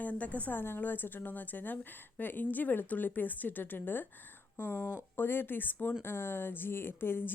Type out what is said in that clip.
എന്തൊക്കെ സാധനങ്ങൾ വെച്ചിട്ടുണ്ടെന്ന് വെച്ച് കഴിഞ്ഞാൽ ഇഞ്ചി വെളുത്തുള്ളി പേസ്റ്റ് ഇട്ടിട്ടുണ്ട്. 1 ടീസ്പൂൺ.